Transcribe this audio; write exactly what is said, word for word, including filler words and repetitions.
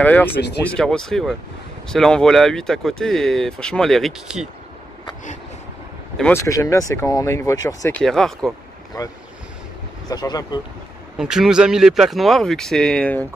C'est une grosse carrosserie, ouais. C'est là, on voit la A huit à côté et franchement, elle est rikiki. Et moi, ce que j'aime bien, c'est quand on a une voiture, tu sais, qui est rare, quoi. Ouais. Ça change un peu. Donc tu nous as mis les plaques noires, vu que c'est.